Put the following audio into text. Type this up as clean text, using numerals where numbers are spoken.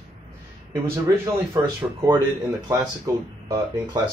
It was originally first recorded in classical